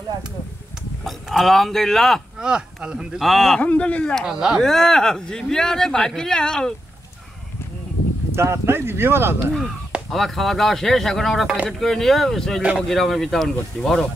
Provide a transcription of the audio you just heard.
আলহামদুলিল্লাহ। আলহামদুলিল্লাহ। আলহামদুলিল্লাহ। জিবিয়ারে ভাই। দাঁত নাই, জিবিয়ে ভালো। আবার খাওয়া দাওয়া শেষ, এখন আমরা প্যাকেট করে নিয়ে চলে যাবো গ্রামে বিতরণ করতে। বড়।